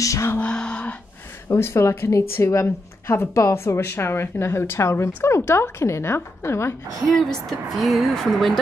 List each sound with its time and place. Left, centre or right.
0.0 s speech: left
0.4 s a sound: centre
1.5 s speech: left
7.2 s a woman's voice: centre